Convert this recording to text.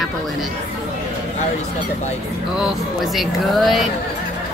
Apple in it. I already snuck a bite. Oh, was it good?